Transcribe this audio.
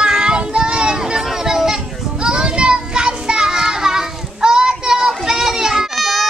Cuando el número uno cantaba, otro peleaba.